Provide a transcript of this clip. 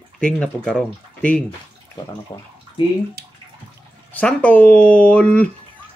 Ting na pud karon. Ting. Para na ko. Ting. Santol.